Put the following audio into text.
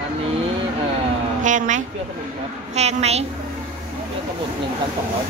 อันนี้ แพงไหม เสื้อสมุทรครับ แพงไหม เสื้อสมุทร1,200